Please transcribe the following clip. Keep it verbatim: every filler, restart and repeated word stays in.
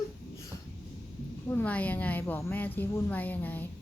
วุ่นวายยังไง บอกแม่ที่วุ่นวายยังไง